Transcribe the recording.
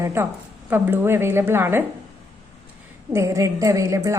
കേട്ടോ. ഇപ്പോൾ blue available ആണ്, റെഡ് അവൈലബിൾ.